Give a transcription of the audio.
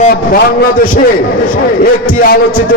বাংলাদেশে একটি আলোচিত।